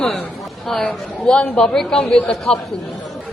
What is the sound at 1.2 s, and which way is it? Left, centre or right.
A man's voice, left.